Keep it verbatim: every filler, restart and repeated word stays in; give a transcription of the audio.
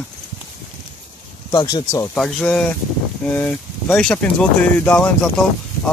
Także co? Także dwadzieścia pięć złotych dałem za to.